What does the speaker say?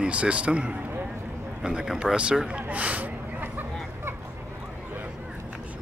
System and the compressor.